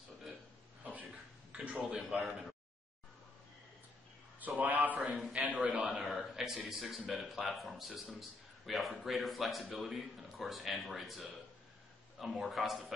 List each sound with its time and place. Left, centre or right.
0.8 s a sound: right
2.0 s a man's voice: centre
4.4 s a man's voice: right
5.9 s a man's voice: centre